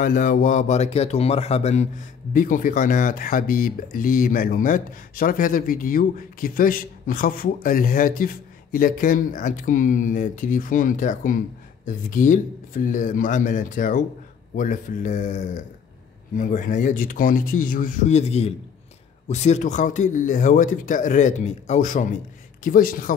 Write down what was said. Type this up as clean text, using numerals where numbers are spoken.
تعالى وبركاته. مرحبا بكم في قناة حبيب لمعلومات. شرح في هذا الفيديو كيفاش نخفوا الهاتف إذا كان عندكم التليفون تاعكم ثقيل في المعاملة تاعو ولا في كما نقول حنايا تجي تكونيكتي يجي شوية ثقيل، و surtout خاوتي الهواتف تاع الريدمي او شومي كيفاش نخفوا.